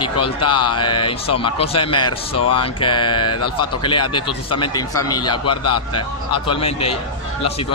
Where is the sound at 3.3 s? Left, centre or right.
Left.